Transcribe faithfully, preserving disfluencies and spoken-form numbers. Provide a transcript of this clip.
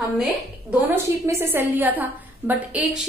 हमने दोनों शीप में से सेल लिया था, बट एक।